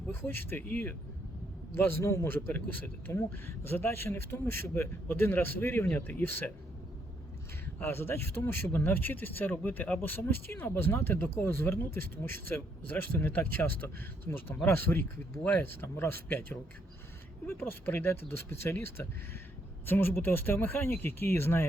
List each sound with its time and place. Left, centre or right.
0.1 s a man's voice: left
2.2 s speech: left
7.8 s speech: left